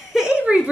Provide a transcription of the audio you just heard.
Avery.